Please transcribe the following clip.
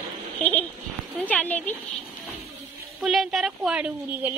ମୁଁ ଚାଲେବି। ପୁଲେନ ତାର କୁଆଡେ ଉଡ଼ିଗଲା।